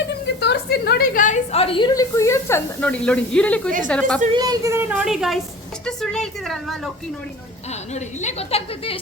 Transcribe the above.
ನಿಮ್ಗೆ ತೋರಿಸ್ತೀನಿ ನೋಡಿ ಗಾಯ್ಸ್. ಅವ್ರು ಈರುಳ್ಳಿ ಕುಯ್ಯೋದು ಚಂದ ನೋಡಿ. ಇಲ್ಲಿ ನೋಡಿ, ಈರುಳ್ಳಿ ಕುಯ್ತಿದ್ದಾರೆ ಪಾಪ. ಸುಳ್ಳು ಹೇಳ್ತಿದಾರೆ ನೋಡಿ ಗಾಯ್ಸ್, ಎಷ್ಟು ಸುಳ್ಳು ಹೇಳ್ತಿದಾರಲ್ವಾ ಲೋಕಿ, ನೋಡಿ ನೋಡಿ. ಹಾ, ನೋಡಿ, ಇಲ್ಲೇ ಗೊತ್ತಾಗ್ತೈತೆ.